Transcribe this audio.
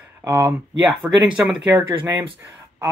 Yeah, forgetting some of the characters' names.